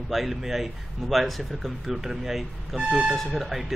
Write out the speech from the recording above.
Mobile में आई, mobile से फिर कंप्यूटर में आई, कंप्यूटर से फिर IT।